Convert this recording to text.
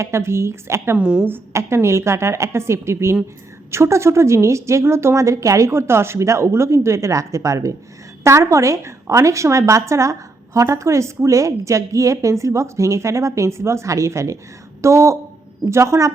একটা ভিক্স, একটা মুভ, একটা নেল কাটার, একটা সেফটি পিন, ছোট ছোট জিনিস যেগুলো তোমাদের ক্যারি করতে অসুবিধা, ওগুলো কিন্তু এতে রাখতে পারবে। তারপরে অনেক সময় বাচ্চারা হঠাৎ করে স্কুলে গিয়ে পেন্সিল বক্স ভেঙে ফেলে বা পেন্সিল বক্স হারিয়ে ফেলে। তো যখন।